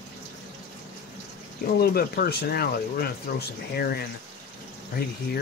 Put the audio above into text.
Give him a little bit of personality. We're going to throw some hair in right here.